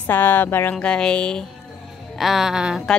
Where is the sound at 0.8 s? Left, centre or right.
Centre.